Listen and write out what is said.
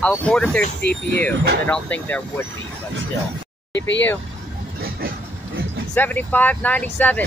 I'll report if there's CPU, which I don't think there would be, but still. CPU. 7597.